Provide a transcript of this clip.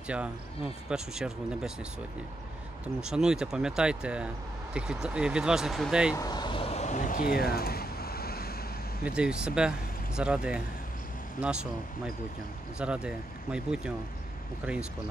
Ну, в першу чергу Небесній Сотні. Тому шануйте, пам'ятайте тих відважних людей, які віддають себе заради нашого майбутнього, заради майбутнього українського народу.